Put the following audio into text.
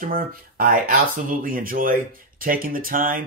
I absolutely enjoy taking the time.